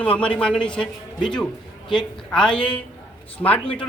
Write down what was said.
અમારી માંગણી છે. બીજું કે આ એ સ્માર્ટ મીટર.